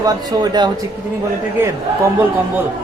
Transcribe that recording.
পাচ্ছ এটা হচ্ছে কি জানি বলে এটাকে, কম্বল কম্বল।